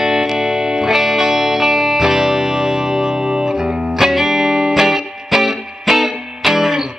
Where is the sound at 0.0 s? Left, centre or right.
Centre.